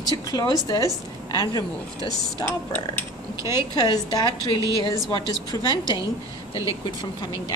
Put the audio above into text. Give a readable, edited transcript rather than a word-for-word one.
To close this and remove the stopper, okay, because that really is what is preventing the liquid from coming down.